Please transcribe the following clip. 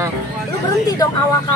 Lu berhenti dong awak.